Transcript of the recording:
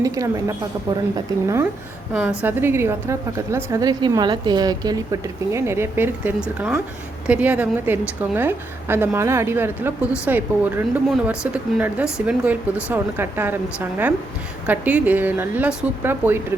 இன்றைக்கி நம்ம என்ன பார்க்க போகிறோம்னு பார்த்தீங்கன்னா, சதுரகிரி வத்ரா பக்கத்தில் சதுரகிரி மலை கேள்விப்பட்டிருப்பீங்க. நிறைய பேருக்கு தெரிஞ்சிருக்கலாம், தெரியாதவங்க தெரிஞ்சுக்கோங்க. அந்த மலை அடிவாரத்தில் புதுசாக இப்போ ஒரு 2-3 வருஷத்துக்கு முன்னாடி தான் சிவன் கோயில் புதுசாக ஒன்று கட்ட ஆரம்பித்தாங்க. கட்டி நல்லா சூப்பராக போயிட்டுருக்கு.